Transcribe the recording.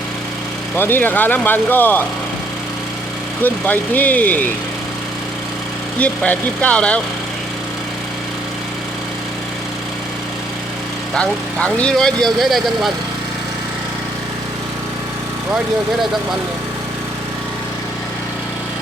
ตอนนี้ราคาน้ำมันก็ ขึ้นไปที่28 29แล้ว ถังนี้100เดียวใช้ได้ทั้งวัน100เดียวใช้ได้ทั้งวันเลย